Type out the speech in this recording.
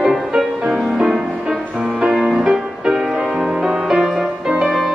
(no speech)